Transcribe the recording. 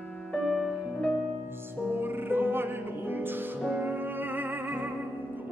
So rein und schön.